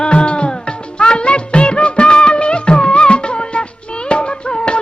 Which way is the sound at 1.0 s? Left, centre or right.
Left.